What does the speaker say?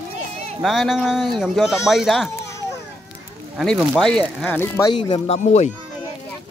ហ្នឹងហើយហ្នឹងខ្ញុំយកតែ3តាអានេះ8ហើយអានេះ3វា11។